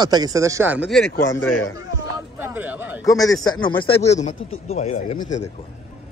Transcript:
Volta che state a Sharm, vieni qua Andrea. Andrea, vai. Come ti stai? No, ma stai pure tu, ma tu dove vai? Vai, mettete qua.